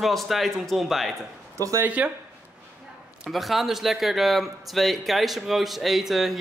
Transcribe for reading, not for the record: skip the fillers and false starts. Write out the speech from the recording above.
Was tijd om te ontbijten. Toch, Deetje? Ja. We gaan dus lekker twee keizerbroodjes eten.